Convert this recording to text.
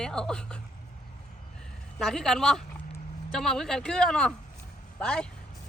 แล้ว หนาคือกันบ่ จะมาคือกันคือเนาะ ไป